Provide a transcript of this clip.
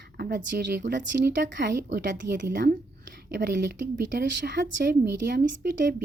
আমরা যে রেগুলার চিনিটা খাই ওইটা দিয়ে দিলাম। এবার ইলেকট্রিক বিটারের সাহায্যে মিডিয়াম স্পিডে।